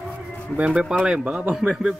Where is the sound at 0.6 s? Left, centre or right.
Centre.